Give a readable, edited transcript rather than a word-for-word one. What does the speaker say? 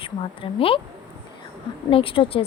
మాత్రమే. నెక్స్ట్ వచ్చేసి.